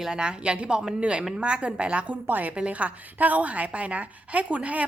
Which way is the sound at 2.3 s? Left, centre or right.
Right.